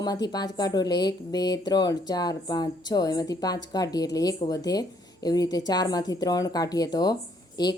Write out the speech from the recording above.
માંથી 5 કાઢો એટલે 1, 2, 3, 4, 5, 6, એમાંથી 5 કાઢીએ એટલે 1 વધે. એવી રીતે 4માંથી 3 કાઢીએ તો 1.